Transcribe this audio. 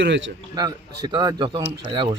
হয়েছে। না, সেটা যখন সাজা ঘোষণা।